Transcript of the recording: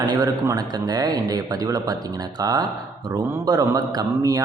அனைவருக்கும் வணக்கங்க. இன்றைய பதிவில் பார்த்தீங்கன்னாக்கா ரொம்ப ரொம்ப கம்மியான